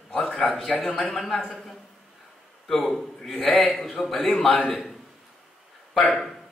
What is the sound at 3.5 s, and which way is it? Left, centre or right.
Speech, centre.